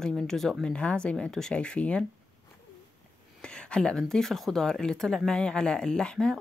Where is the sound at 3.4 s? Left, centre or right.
Centre.